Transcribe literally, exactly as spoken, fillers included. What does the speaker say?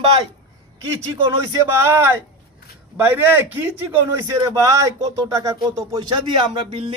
ভাই কি চিকন হইছে ভাই, বাইরে কি চিকন হইছে রে ভাই, কত টাকা কত পয়সা দিয়ে আমরা বিল্ডিং।